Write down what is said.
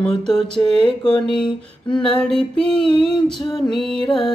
చేకొని నడిపించు.